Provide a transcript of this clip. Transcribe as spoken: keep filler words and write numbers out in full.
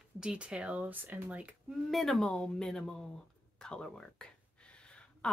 details and like minimal, minimal color work.